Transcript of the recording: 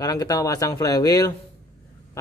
Sekarang kita mau pasang flywheel.